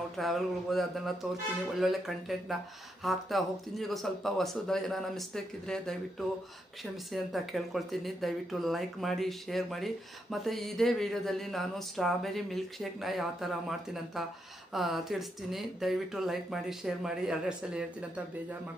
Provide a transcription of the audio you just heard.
ಟ್ರಾವೆಲ್ಗಳಿಗೆ ಹೋದೆ ಅದನ್ನೆಲ್ಲ ತೋರಿಸ್ತೀನಿ. ಒಳ್ಳೊಳ್ಳೆ ಕಂಟೆಂಟ್ನ ಹಾಕ್ತಾ ಹೋಗ್ತೀನಿ. ಈಗ ಸ್ವಲ್ಪ ಹೊಸದ ಏನಾನ ಮಿಸ್ಟೇಕ್ ಇದ್ದರೆ ದಯವಿಟ್ಟು ಕ್ಷಮಿಸಿ ಅಂತ ಕೇಳ್ಕೊಳ್ತೀನಿ. ದಯವಿಟ್ಟು ಲೈಕ್ ಮಾಡಿ, ಶೇರ್ ಮಾಡಿ. ಮತ್ತು ಇದೇ ವಿಡಿಯೋದಲ್ಲಿ ನಾನು ಸ್ಟ್ರಾಬೆರಿ ಮಿಲ್ಕ್ ಶೇಕ್ನ ಯಾವ ಥರ ಮಾಡ್ತೀನಂತ ತಿಳಿಸ್ತೀನಿ. ದಯವಿಟ್ಟು ಲೈಕ್ ಮಾಡಿ, ಶೇರ್ ಮಾಡಿ. ಎರಡೆರಡು ಸಲ ಹೇಳ್ತೀನಿ ಅಂತ ಬೇಜಾರು.